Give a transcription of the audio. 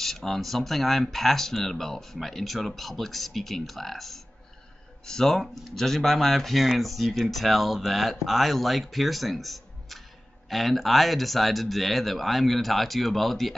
On something I am passionate about for my Intro to Public Speaking class. So, judging by my appearance, you can tell that I like piercings. And I decided today that I'm going to talk to you about the